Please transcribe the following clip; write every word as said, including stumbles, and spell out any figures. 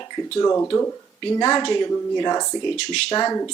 Kültür oldu. Binlerce yılın mirası geçmişten.